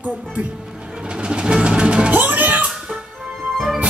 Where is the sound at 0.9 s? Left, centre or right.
Right.